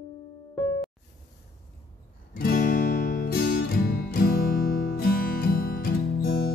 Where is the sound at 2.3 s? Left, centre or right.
Left.